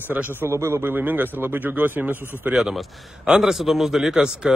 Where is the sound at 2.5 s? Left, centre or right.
Centre.